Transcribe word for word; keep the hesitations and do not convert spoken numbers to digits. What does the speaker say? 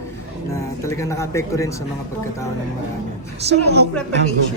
Na talagang naka-apekto rin sa mga pagkatao ng marami. So, Pero anong preparation?